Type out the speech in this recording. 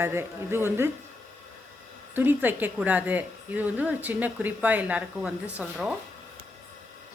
இது வந்து துணி தைக்கக்கூடாது. இது வந்து ஒரு சின்ன குறிப்பாக எல்லாருக்கும் வந்து சொல்கிறோம்.